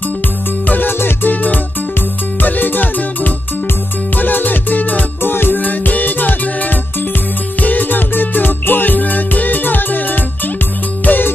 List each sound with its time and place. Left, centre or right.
0.7 s music: left